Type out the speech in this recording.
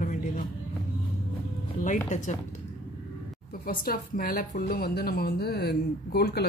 வேண்டியதுதான். Light touch-up. இப்போ first of மேலே ஃபுல்லும் வந்து நம்ம வந்து கோல்ட் கலர்.